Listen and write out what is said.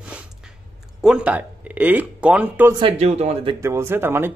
কোনটায়? এই control side যেহেতু আমাদের দেখতে বলছে, তার মানে।